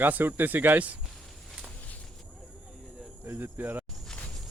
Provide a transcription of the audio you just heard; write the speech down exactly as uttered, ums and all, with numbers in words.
গাছে উঠতেছি গাইস, এই যে পেয়ারা।